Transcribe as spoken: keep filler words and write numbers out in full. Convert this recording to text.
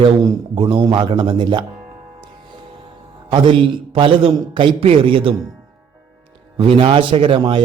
ഗുണവുമാകണമെന്നില്ല. അതിൽ പലതും കയ്പേറിയതും വിനാശകരമായ.